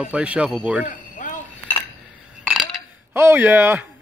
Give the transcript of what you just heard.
Play shuffleboard. Oh yeah.